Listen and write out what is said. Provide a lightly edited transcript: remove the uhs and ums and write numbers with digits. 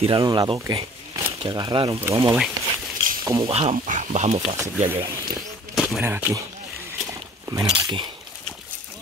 Tiraron las dos que agarraron, pero vamos a ver cómo bajamos. Bajamos fácil, ya llegamos. Miren aquí. Miren aquí.